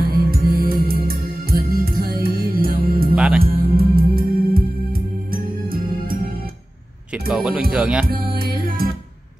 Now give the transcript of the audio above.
Bát này. Chuyển cầu vẫn bình thường nhá.